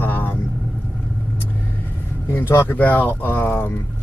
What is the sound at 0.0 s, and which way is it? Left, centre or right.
Vehicle, left.